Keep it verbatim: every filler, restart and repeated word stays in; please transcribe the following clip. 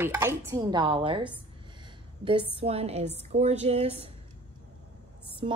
eighteen dollars. This one is gorgeous. Small.